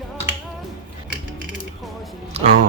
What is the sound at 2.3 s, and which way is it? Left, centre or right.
Music, right.